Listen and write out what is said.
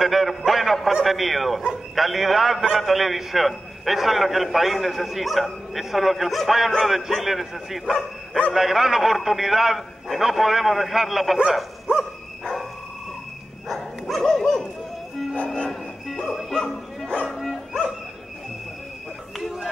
Tener buenos contenidos, calidad de la televisión. Eso es lo que el país necesita, eso es lo que el pueblo de Chile necesita. Es la gran oportunidad y no podemos dejarla pasar.